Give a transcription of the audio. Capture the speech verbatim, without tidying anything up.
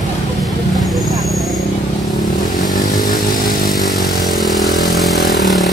(no speech)